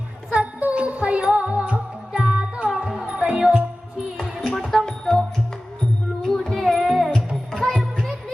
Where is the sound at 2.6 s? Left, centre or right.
Centre.